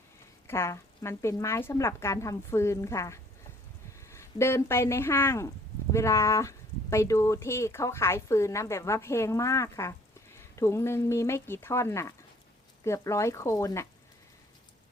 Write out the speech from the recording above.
ค่ะ มันเป็นไม้สำหรับการทำฟืนค่ะ เดินไปในห้างเวลาไปดูที่เขาขายฟืนนะแบบว่าแพงมากค่ะ ถุงหนึ่งมีไม่กี่ท่อนน่ะ เกือบ100โคนน่ะ